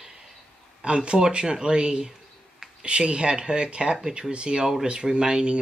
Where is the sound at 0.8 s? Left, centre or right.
Right.